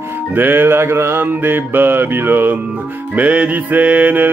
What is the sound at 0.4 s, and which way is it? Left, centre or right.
Mantra, right.